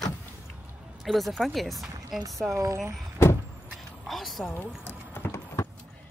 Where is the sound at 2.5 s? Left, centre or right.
Right.